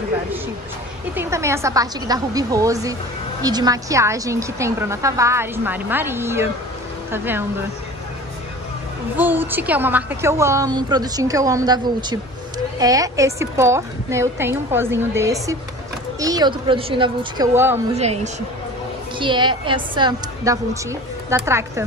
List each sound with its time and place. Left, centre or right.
1.1 s a woman's voice: centre
9.1 s a woman's voice: centre
17.9 s a woman's voice: right